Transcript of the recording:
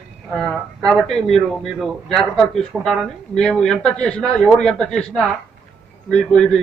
కాబట్టి మీరు జాగ్రత్తలు తీసుకుంటారని, మేము ఎంత చేసినా ఎవరు ఎంత చేసినా మీకు ఇది.